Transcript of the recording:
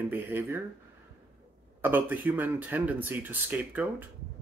Behavior, about the human tendency to scapegoat.